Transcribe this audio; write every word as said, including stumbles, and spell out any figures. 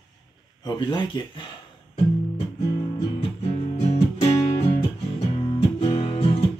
Hope you like it.